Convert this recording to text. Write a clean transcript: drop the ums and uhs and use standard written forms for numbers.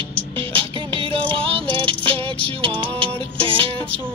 I can be the one that takes you on a dance.